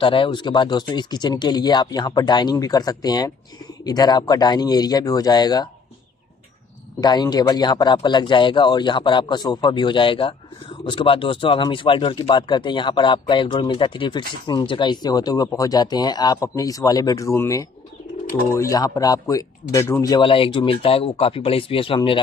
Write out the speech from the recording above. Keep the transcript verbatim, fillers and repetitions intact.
तरह। उसके बाद दोस्तों इस किचन के लिए आप यहाँ पर डाइनिंग भी कर सकते हैं। इधर आपका डाइनिंग एरिया भी हो जाएगा, डाइनिंग टेबल यहाँ पर आपका लग जाएगा और यहाँ पर आपका सोफ़ा भी हो जाएगा। उसके बाद दोस्तों अगर हम इस वाले डोर की बात करते हैं, यहाँ पर आपका एक डोर मिलता है three feet six inch का। इससे होते हुए पहुँच जाते हैं आप अपने इस वाले बेडरूम में। तो यहाँ पर आपको बेडरूम ये वाला एक जो मिलता है वो काफ़ी बड़े स्पेस में हमने।